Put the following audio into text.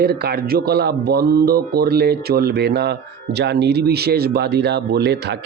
কার্যকলাপ বন্ধ করলে চলবে না, যা নির্বিশেষবাদীরা বলে থাকে।